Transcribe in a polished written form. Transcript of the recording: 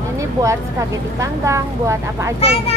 Ini buat spaghetti panggang, buat apa aja ini.